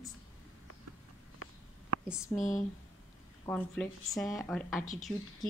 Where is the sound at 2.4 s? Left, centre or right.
Left.